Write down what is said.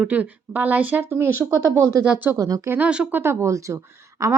বালাইশার, তুমি এসব কথা বলতে যাচ্ছ কেন? কেন এসব কথা বলছো? আমার